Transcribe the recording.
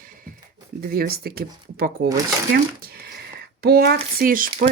Дві ось такі упаковочки. По акції ж.